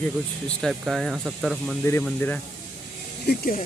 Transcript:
ये कुछ इस टाइप का है, यहाँ सब तरफ मंदिर ही मंदिर है।